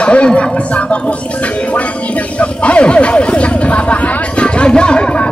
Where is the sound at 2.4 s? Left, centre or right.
Left.